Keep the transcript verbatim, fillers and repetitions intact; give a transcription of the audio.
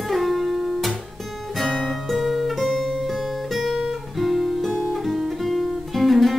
(no speech)